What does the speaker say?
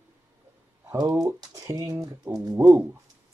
Ho Ting Wu.